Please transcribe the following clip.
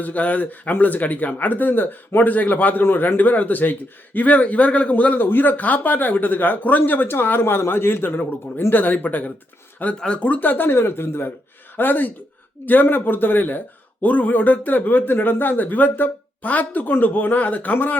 அதாவது ஆம்புலன்ஸுக்கு அடிக்காமல். அடுத்தது இந்த மோட்டார் சைக்கிளை பார்த்துக்கணும் 2 பேர், அடுத்த சைக்கிள். இவர்களுக்கு முதல்ல இந்த உயிரை காப்பாற்ற விட்டதுக்காக குறைஞ்சபட்சம் 6 மாதமாக ஜெயில் தண்டனை கொடுக்கணும் என்ற தனிப்பட்ட கருத்து. அதை கொடுத்தா தான் இவர்கள் திருந்துவார்கள். அதாவது ஜெர்மனை பொறுத்தவரையில் ஒரு இடத்துல விபத்து நடந்தால் அந்த விபத்தை பார்த்து கொண்டு போனால் அதை கமரா.